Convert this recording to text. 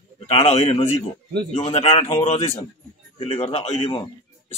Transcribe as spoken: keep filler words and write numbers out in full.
टाढा होइन, नजिक हो, योभन्दा टाढा ठाउँहरू अझै छन्। त्यसले गर्दा अहिले म।